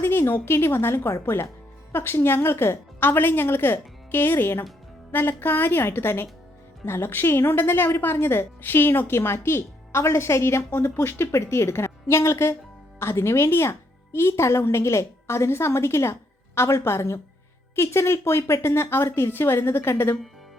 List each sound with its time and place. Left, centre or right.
0.0 s a woman's voice: left